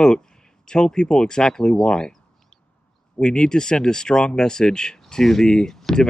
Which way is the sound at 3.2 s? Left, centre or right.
Centre.